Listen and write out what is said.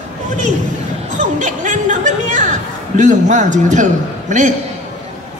ดูดิ ของเด็กเล่นนะมันเนี่ย เรื่องมากจริงนะเธอมานี่